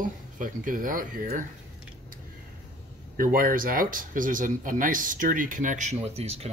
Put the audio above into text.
If I can get it out here, your wires out, because there's a nice sturdy connection with these